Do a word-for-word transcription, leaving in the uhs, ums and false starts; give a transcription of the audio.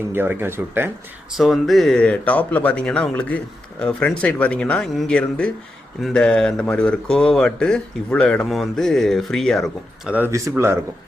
இங்கே வரைக்கும் வச்சு விட்டேன். ஸோ வந்து டாப்பில் பார்த்தீங்கன்னா உங்களுக்கு ஃப்ரண்ட் சைடு பார்த்தீங்கன்னா இங்கேருந்து இந்த இந்த மாதிரி ஒரு கோவாட்டு இவ்வளோ இடமும் வந்து ஃப்ரீயாக இருக்கும், அதாவது விசிபிளாக இருக்கும்.